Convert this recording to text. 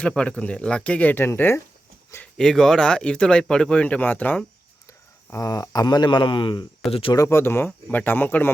పడుకుంది. లక్కీగా ఏంటంటే ఈ గోడ ఇవతల వైపు పడిపోయి ఉంటే మాత్రం అమ్మని మనం రోజు చూడకపోదాము. బట్ అమ్మ కూడా.